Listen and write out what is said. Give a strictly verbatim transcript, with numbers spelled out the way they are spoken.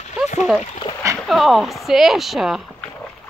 Does it? Oh, Saoirse.